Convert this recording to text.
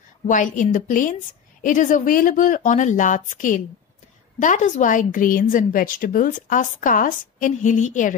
while in the plains, it is available on a large scale. That is why grains and vegetables are scarce in hilly areas.